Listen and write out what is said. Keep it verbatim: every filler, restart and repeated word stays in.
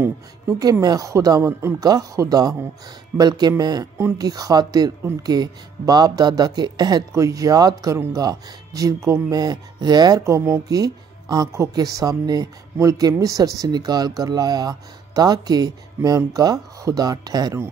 क्योंकि मैं खुदावंद उनका खुदा हूँ, बल्कि मैं उनकी खातिर उनके बाप दादा के अहद को याद करूँगा, जिनको मैं गैर कौमों की आंखों के सामने मुल्क मिस्र से निकाल कर लाया, ताकि मैं उनका खुदा ठहरूं।